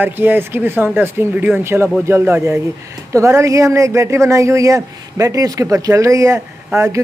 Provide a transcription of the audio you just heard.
किया है, इसकी भी sound testing video इंशाल्लाह बहुत जल्द आ जाएगी। तो बहरहाल ये हमने एक बैटरी बनाई हुई है, बैटरी इसके ऊपर चल रही है।